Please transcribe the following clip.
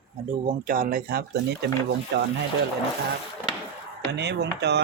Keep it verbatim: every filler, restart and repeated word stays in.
มาดูวงจรเลยครับ ตัวนี้จะมีวงจรให้ด้วยเลยนะครับ ตัวนี้วงจร